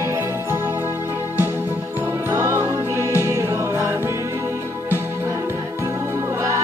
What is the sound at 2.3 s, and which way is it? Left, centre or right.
Music, right.